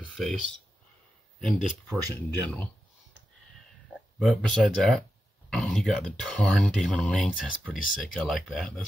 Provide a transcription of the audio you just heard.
The face and disproportionate in general. But besides that, you got the torn demon wings. That's pretty sick. I like that. That's